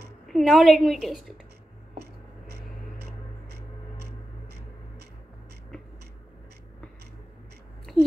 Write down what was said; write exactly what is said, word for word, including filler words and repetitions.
Now let me taste it.